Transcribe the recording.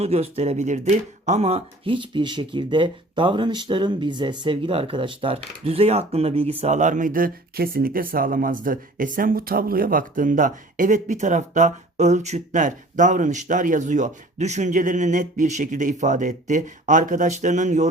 Gösterebilirdi ama hiçbir şekilde davranışların bize sevgili arkadaşlar düzeyi hakkında bilgi sağlar mıydı? Kesinlikle sağlamazdı. Sen bu tabloya baktığında evet bir tarafta ölçütler, davranışlar yazıyor. Düşüncelerini net bir şekilde ifade etti. Arkadaşlarının